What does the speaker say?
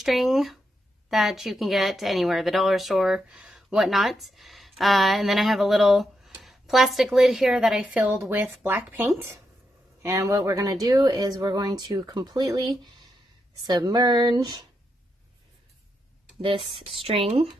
String that you can get anywhere, the dollar store, whatnot. And then I have a little plastic lid here that I filled with black paint. And what we're going to do is we're going to completely submerge this string.